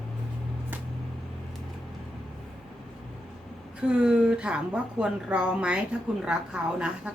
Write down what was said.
คือถามว่าควรรอไหมถ้าคุณรักเขานะถ้า